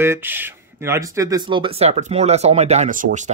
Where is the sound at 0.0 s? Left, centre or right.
Centre.